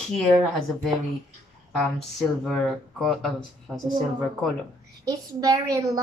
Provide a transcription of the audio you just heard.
Here has a very silver has a silver color. It's very long.